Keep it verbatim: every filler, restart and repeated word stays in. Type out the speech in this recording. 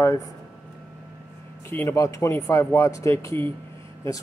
Keying about twenty-five watts dead key. This